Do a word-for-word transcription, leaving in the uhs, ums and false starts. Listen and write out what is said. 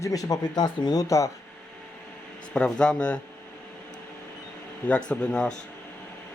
Widzimy się po piętnastu minutach. Sprawdzamy, jak sobie nasz